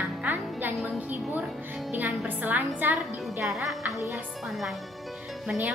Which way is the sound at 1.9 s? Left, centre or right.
Right.